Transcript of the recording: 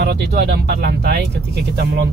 Itu ada 4 lantai. Ketika kita melontar